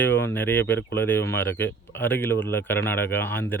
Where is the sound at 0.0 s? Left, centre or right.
Centre.